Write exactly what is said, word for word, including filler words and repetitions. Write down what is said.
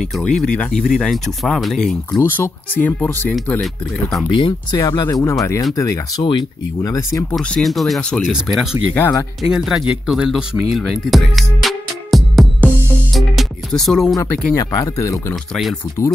Microhíbrida, híbrida enchufable e incluso cien por ciento eléctrica. Pero también se habla de una variante de gasoil y una de cien por ciento de gasolina. Se espera su llegada en el trayecto del dos mil veintitrés. Esto es solo una pequeña parte de lo que nos trae el futuro.